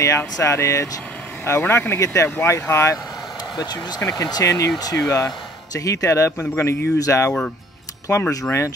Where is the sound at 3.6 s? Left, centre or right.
Left.